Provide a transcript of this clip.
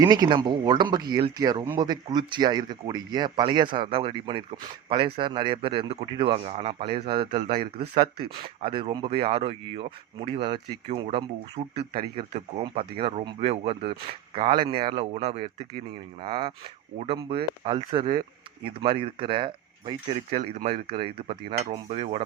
இன்றைக்கி நம்ம உடம்புக்கு ஹெல்த்தியாக ரொம்பவே குளிர்ச்சியாக இருக்கக்கூடிய பழைய சாதம் தான் ரெடி பண்ணியிருக்கோம். பழைய சாதம் நிறைய பேர் வந்து கொட்டிடுவாங்க. ஆனால் பழைய சாதத்தில் தான் இருக்குது சத்து. அது ரொம்பவே ஆரோக்கியம், முடி வளர்ச்சிக்கும் உடம்பு சூட்டு தணிக்கிறதுக்கும் பார்த்திங்கன்னா ரொம்பவே உகந்தது. காலை நேரத்தில் உணவு எடுத்துக்கினீங்கன்னா உடம்பு அல்சரு இது மாதிரி இருக்கிற வயிற்றெரிச்சல் இது மாதிரி இருக்கிற இது பார்த்திங்கன்னா ரொம்பவே உடம்பு.